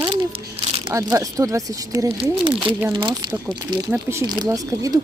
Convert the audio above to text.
124 гривні 90 копійок. Напишіть, будь ласка, відгук.